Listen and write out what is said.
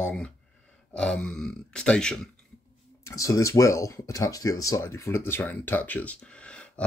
station. So this will attach to the other side. You flip this around, it attaches.